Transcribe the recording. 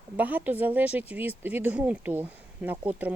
Багато залежить від ґрунту, на котрому